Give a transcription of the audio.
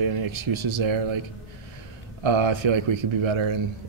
Any excuses there. Like, I feel like we could be better, and